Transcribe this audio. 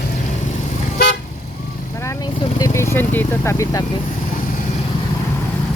Maraming subdivision dito, tabi-tabi.